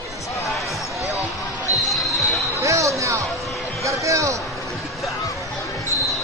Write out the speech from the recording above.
Build now. You gotta build.